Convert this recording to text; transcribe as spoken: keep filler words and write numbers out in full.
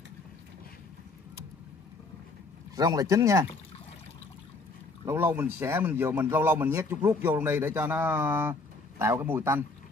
Rong là chính nha. Lâu lâu mình sẽ mình vô mình lâu lâu mình nhét chút ruốc vô trong đây để cho nó tạo cái mùi tanh.